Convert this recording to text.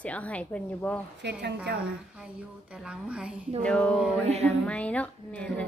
สิเอาให้เพิ่นอยู่บ่ เฟซทางเจ้านะ ให้อยู่แต่หลังไมค์ โดยให้หลังไม้เนาะแม่นแหละ